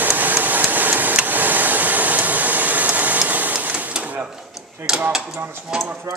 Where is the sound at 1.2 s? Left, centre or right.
Right.